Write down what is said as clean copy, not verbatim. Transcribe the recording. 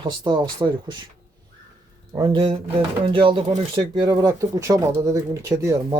Hastaydı kuş. Önce aldık onu, yüksek bir yere bıraktık, uçamadı. Dedik bunu kedi yer.